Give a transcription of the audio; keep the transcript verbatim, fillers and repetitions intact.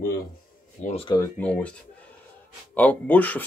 Можно сказать, новость. А больше